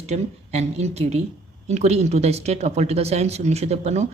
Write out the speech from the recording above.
System and Inquiry into the State of Political Science 1953।